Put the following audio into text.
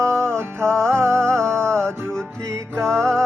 কথা যুথিকা।